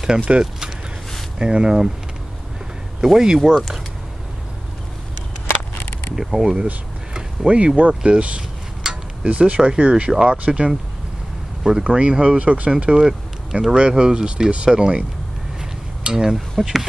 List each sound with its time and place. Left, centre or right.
0.0 s speech: right
3.0 s speech: centre
3.5 s speech: centre
5.8 s a sound: left
6.3 s speech: right
8.8 s a sound: centre
9.2 s speech: right
11.8 s speech: right
12.4 s speech: right
13.0 s speech: centre
13.7 s speech: centre
16.0 s a sound: centre
16.6 s speech: centre